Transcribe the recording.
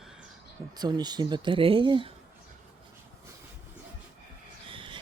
От сонячні батареї.